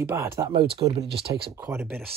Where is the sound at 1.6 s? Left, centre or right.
Centre.